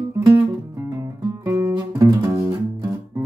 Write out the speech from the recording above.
(no speech)